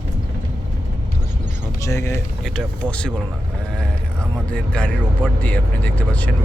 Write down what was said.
আসলে সব জায়গায় এটা পসিবল না। আমাদের গাড়ির ওপর দিয়ে আপনি দেখতে পাচ্ছেন।